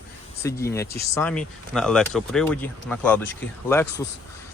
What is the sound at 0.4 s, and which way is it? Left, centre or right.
Speech, centre.